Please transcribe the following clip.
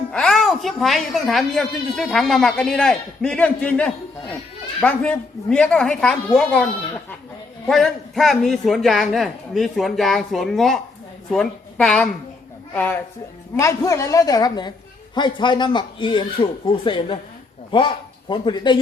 อ้าวชิบหายต้องถามเมียจึงจะซื้อถังมาหมักอันนี้ได้นี่เรื่องจริงนะ บางทีเมียก็ให้ถามผัวก่อน เพราะฉะนั้นถ้ามีสวนยางเนี่ยมีสวนยางสวนเงาะสวนปาล์ม ไม้พืชอะไรแล้วแต่ครับเนี่ยให้ใช้น้ำหมัก EM สูตรคูเซมนะเพราะผลผลิตได้เยอะ